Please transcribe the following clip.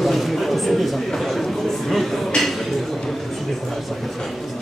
Сюди.